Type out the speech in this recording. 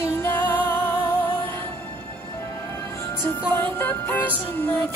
Out to find the person I